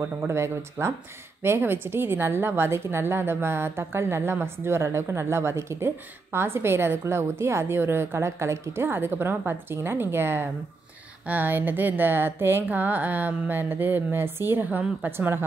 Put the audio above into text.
போட்டும் கூட வேக வச்சுக்கலாம். வேக வச்சுட்டு இது நல்லா வதக்கி நல்லா அந்த தக்காளி நல்லா மசிஞ்சு வர அளவுக்கு நல்லா வதக்கிட்டு பாசிப்பயிறு அதுக்குள்ளே ஊற்றி அதை ஒரு கலக்கிட்டு அதுக்கப்புறமா பார்த்துட்டிங்கன்னா நீங்கள் என்னது இந்த தேங்காய், என்னது சீரகம், பச்சை மிளகா.